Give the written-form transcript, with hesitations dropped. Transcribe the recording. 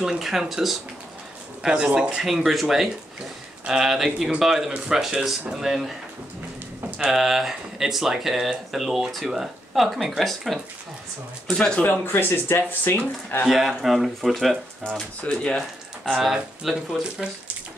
Encounters, as is the Cambridge way. You can buy them in Freshers, and then it's like the law to. Oh, come in, Chris. Come in. Oh, sorry. We're about to film Chris's death scene. Yeah, no, I'm looking forward to it. So yeah, looking forward to it, Chris.